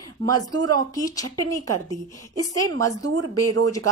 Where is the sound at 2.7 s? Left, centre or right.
Right.